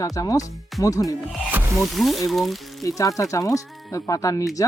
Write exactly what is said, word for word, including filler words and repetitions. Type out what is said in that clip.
চা চামচ মধু নেবেন। মধু এবং এই চার চা চামচ পাতার নির্যাস।